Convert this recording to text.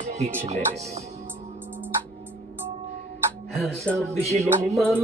Speechless. Hasabi.